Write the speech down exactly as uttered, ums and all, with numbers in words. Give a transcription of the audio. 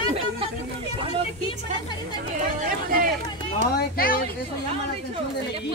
No, es que eso llama la atención del equipo.